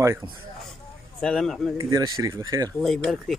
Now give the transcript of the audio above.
عليكم. سلام أحمد. كي داير الشريف؟ بخير؟ الله يبارك فيك.